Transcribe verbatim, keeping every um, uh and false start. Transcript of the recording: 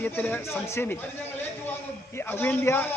കാര്യത്തിൽ സംശയമില്ല. ഈ അഭിവന്ദ്യ.